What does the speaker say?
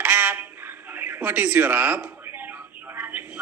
App. What is your app?